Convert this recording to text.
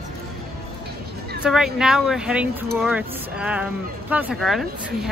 So right now we're heading towards Plaza Gardens. We